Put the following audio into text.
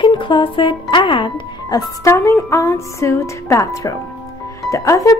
Closet and a stunning ensuite bathroom. The other